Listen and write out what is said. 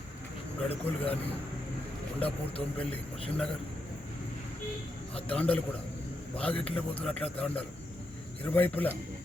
గడుకోలు కానీ, కొండాపూర్, తొంపెల్లి, ముస్లిం నగర్ ఆ తాండాలు కూడా బాగా ఎట్లా పోతున్నారు. అట్లా తాండాలు ఇరువైపులా.